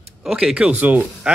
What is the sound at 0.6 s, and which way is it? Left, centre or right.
Speech, right.